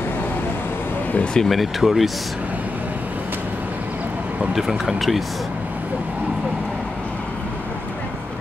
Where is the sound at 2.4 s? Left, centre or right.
Right.